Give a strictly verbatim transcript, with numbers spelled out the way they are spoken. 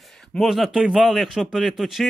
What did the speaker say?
Можна той вал, якщо переточити.